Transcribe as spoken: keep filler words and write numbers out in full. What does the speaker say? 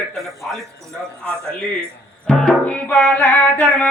పాలించకుండా ఆ తల్లి బాల ధర్మ.